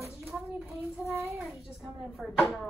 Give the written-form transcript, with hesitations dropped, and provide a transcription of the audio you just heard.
Did you have any pain today, or did you just come in for a general?